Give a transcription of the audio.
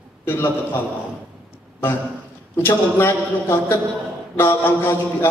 គឺលទ្ធផលល្អបាទអញ្ចឹងអំណាចក្នុងការគិតដល់អង្គការ UPR។